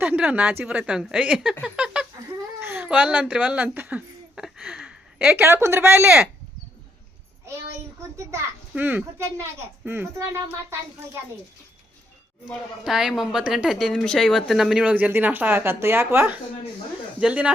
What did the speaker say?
ತನ್ರಿ, ನಾಚಿ ಬರೈತಂಗ. ಅಯ್ಯ, ವಲ್ಲಂತ್ರಿ ವಲ್ಲಂತ. ಏ, ಕೆಳಗೆ ಕುಂದ್ರಿ ಬಾ ಇಲ್ಲಿ. ಅಯ್ಯೋ, ಇಲ್ಲಿ ಕುಂತಿದ್ದ. ಕುರ್ಚನ್ ಮ್ಯಾಗ ಕುತ್ಕೊಂಡ ಮತ್ತೆ ಅಲ್ಲಿ ಹೋಗ್ಯಾನ. ಟೈಮ್ 9 ಗಂಟೆ 15 ನಿಮಿಷ. ಇವತ್ತು ನಮ್ಮ ಮನೆಯೊಳಗೆ ಜಲ್ದಿ ನಾಷ್ಟ ಆಕತ್ತು. ಯಾಕವಾ ಜಲ್ದಿ?